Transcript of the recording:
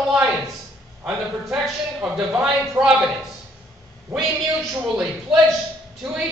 Reliance on the protection of divine providence, we mutually pledge to